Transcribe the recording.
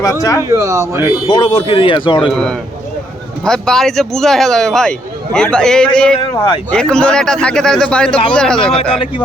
বাচ্চা বড় বরকির ইয়া জড় এগুলো। ভাই বাড়িতে বোঝা হয়ে যাবে ভাই, এরকম যদি একটা থাকে তাহলে তো বাড়িতে বোঝা হয়ে যাবে। তাহলে কি?